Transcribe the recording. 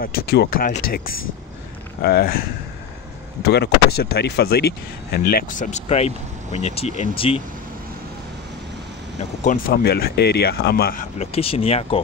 Tukiwa Caltex. Tukana kupasha taarifa zaidi, endelea kusubscribe kwenye TNG na kuconfirm your area ama location yako.